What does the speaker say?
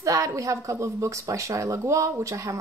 That we have a couple of books by Shaila Guo, which I haven't